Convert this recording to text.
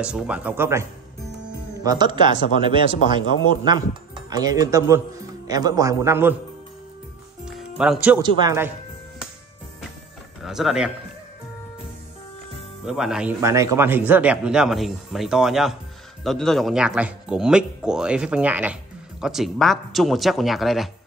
Số bản cao cấp này. Và tất cả sản phẩm này bên em sẽ bảo hành có 1 năm, anh em yên tâm luôn, em vẫn bảo hành 1 năm luôn. Và đằng trước của chiếc vang đây rất là đẹp. Với bản này có màn hình rất là đẹp luôn nhá, màn hình to nhá. Đầu tiên tôi của nhạc này, của mic, của effect thanh nhại này, có chỉnh bass chung một check của nhạc ở đây này.